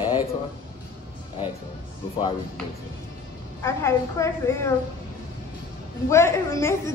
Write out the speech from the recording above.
Ask her. Ask her before I read the next one. Okay, the question is, what is the message?